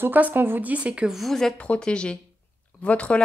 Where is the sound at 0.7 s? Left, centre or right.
Right.